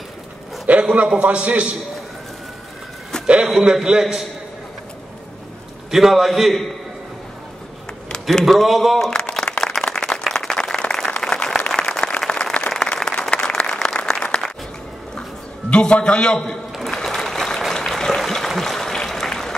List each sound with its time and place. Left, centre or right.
0.7 s a man's voice: right
3.7 s a man's voice: centre
5.9 s a man's voice: centre
8.1 s a sound: centre
8.5 s a man's voice: centre
9.3 s a sound: centre
11.7 s applause: centre
15.7 s a man's voice: centre
16.9 s applause: centre
18.6 s a sound: centre